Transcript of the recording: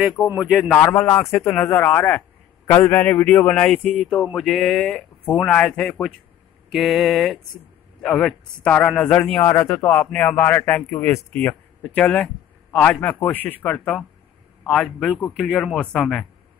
को मुझे नॉर्मल आँख से तो नज़र आ रहा है। कल मैंने वीडियो बनाई थी तो मुझे फ़ोन आए थे कुछ कि अगर सितारा नज़र नहीं आ रहा था तो आपने हमारा टाइम क्यों वेस्ट किया। तो चलें, आज मैं कोशिश करता हूँ, आज बिल्कुल क्लियर मौसम है।